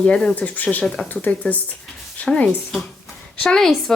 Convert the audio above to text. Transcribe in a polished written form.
Jeden ktoś przyszedł, a tutaj to jest szaleństwo. Szaleństwo!